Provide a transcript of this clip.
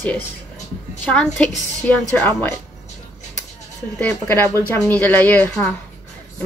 Yes. Cantik yang teramat. So kita pakai double macam ni je lah ya. Ha.